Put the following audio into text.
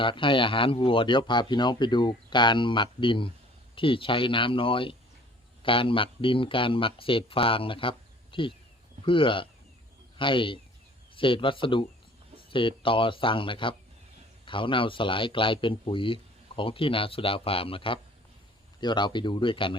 จากให้อาหารวัวเดี๋ยวพาพี่น้องไปดูการหมักดินที่ใช้น้ำน้อย การหมักดินการหมักเศษฟางนะครับ ที่เพื่อ ให้ เศษวัสดุ เศษตอซังนะครับ เขาเน่าสลายกลายเป็นปุ๋ยของที่นาสุดาฟาร์มนะครับ เดี๋ยวเราไปดูด้วยกัน